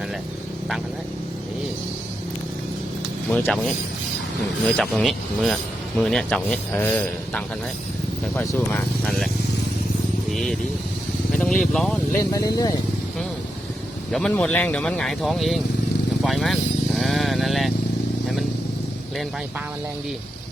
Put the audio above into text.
นั่นแหละ ตั้งคันไว้นี่ มือจับตรงนี้ มือจับตรงนี้ มือเนี่ยจับตรงนี้ เออ ตั้งคันไว้ ค่อยๆสู้มา นั่นแหละ ดีดี ไม่ต้องรีบร้อน เล่นไปเรื่อยๆ เดี๋ยวมันหมดแรง เดี๋ยวมันหงายท้องเอง ปล่อยมัน นั่นแหละ ให้มันเล่นไป ปลามันแรงดี